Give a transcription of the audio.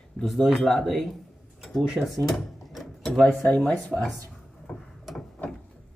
Dos dois lados aí, puxa assim, que vai sair mais fácil.